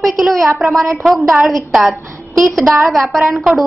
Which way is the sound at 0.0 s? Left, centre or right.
Centre.